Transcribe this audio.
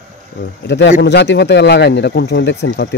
এটা তো এখনো জাতীয় পতাকা লাগায়নি, এটা কোন সময় দেখছেন?